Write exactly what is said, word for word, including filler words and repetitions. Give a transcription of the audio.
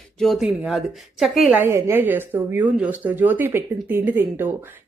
జ్యోతిని కాదు. చక్కగా ఇలా ఎంజాయ్ చేస్తూ, వ్యూని చూస్తూ, జ్యోతి పెట్టిన తిండి తింటూ.